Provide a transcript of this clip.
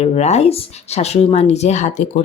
Rice শাশুড়ি মা নিজে হাতে করে।